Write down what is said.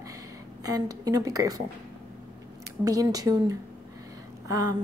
And, you know, be grateful. Be in tune.